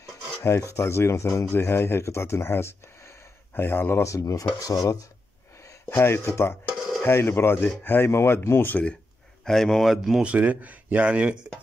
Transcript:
هاي قطعة صغيرة مثلا زي هاي، هاي قطعة نحاس، هاي على راس المفك صارت. هاي قطع، هاي البرادة، هاي مواد موصلة، هاي مواد موصلة يعني.